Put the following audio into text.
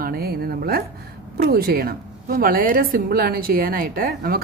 ആണ് എന്ന് നമ്മൾ പ്രൂവ് ചെയ്യണം. അപ്പം വളരെ സിമ്പിളാണ് ചെയ്യാനായിട്ട്. നമുക്ക്.